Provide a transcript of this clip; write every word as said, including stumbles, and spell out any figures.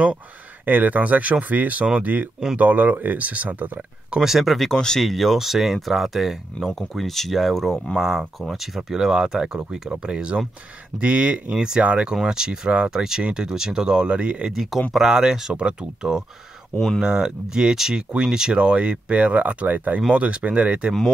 E le transaction fee sono di un dollaro e sessantatré. Come sempre vi consiglio, se entrate non con quindici euro ma con una cifra più elevata, eccolo qui che l'ho preso, di iniziare con una cifra tra i cento e i duecento dollari e di comprare soprattutto un dieci quindici R O I per atleta, in modo che spenderete molto.